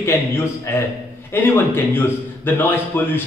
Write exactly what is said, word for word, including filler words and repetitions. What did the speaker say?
Can use air. Anyone can use the noise pollution.